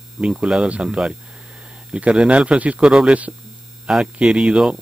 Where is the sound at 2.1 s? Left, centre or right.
Centre.